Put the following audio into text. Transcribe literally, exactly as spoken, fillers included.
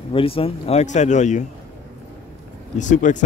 Ready, son? How excited are you? You super excited?